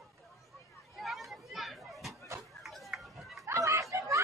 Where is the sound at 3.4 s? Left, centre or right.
Right.